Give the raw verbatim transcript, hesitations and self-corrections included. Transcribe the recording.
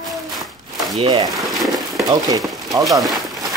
Yeah. Okay, hold on.